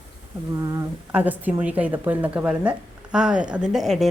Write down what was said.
അഗസ്ത്യൻമുഴി കൈതപ്പൊയിൽ എന്നൊക്കെ പറയുന്ന അതിന്റെ ഇടയിൽ.